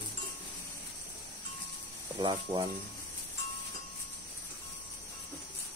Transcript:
Perlakuan.